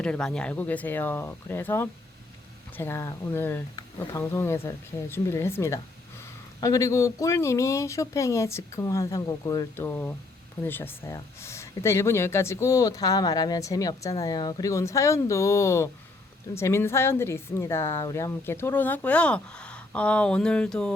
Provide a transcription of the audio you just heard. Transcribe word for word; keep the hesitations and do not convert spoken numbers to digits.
를 많이 알고 계세요. 그래서 제가 오늘 또 방송에서 이렇게 준비를 했습니다. 아, 그리고 꿀님이 쇼팽의 즉흥 환상곡을 또 보내주셨어요. 일단 일 분 여기까지고 다 말하면 재미없잖아요. 그리고 오늘 사연도 좀 재밌는 사연들이 있습니다. 우리 함께 토론하고요. 어, 오늘도.